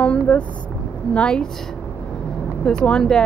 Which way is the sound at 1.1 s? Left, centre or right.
Centre.